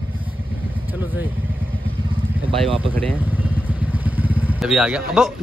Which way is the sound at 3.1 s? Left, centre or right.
Centre.